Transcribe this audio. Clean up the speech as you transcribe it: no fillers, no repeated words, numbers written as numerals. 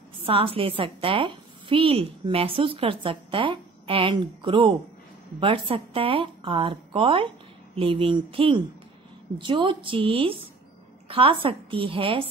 सांस ले सकता है, फील महसूस कर सकता है, एंड ग्रो बढ़ सकता है, are called living thing. जो चीज खा सकती है,